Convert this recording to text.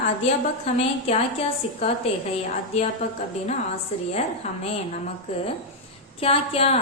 அத்தியாபக் ஹமே கியா கியா சிக்காத்தே high. அத்தியாபக் அப்படின்னா ஆசிரியர், ஹமே நமக்கு, கியா கியா.